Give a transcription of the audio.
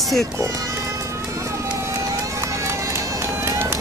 成功。